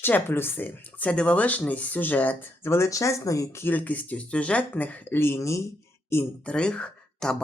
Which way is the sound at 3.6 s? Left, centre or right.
Left.